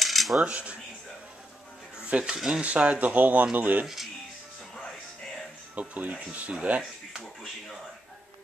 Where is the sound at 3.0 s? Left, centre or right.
Right.